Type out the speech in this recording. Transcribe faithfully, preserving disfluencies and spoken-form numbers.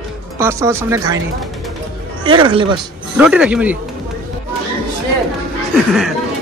Pasta वास्ता हमने खाए नहीं, एक रख ले बस, रोटी रखी मेरी।